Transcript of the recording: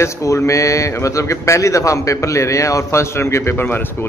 School में मतलब कि पहली दफ़ा हम पेपर ले रहे हैं और फर्स्ट टर्म के पेपर हमारे स्कूल।